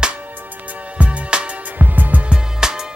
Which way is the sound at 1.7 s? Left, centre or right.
Right.